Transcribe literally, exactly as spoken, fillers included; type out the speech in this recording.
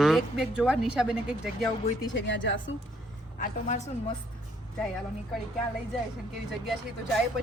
એક બેગ જોવા નિશાબેને કંઈક જગ્યાઓ ગોઈતી છે, ત્યાં જાશું, આટો મારશું ને મસ્ત જાય. હાલો નીકળી, ક્યાં લઈ જાય છે ને કેવી જગ્યા છે એ તો જાય.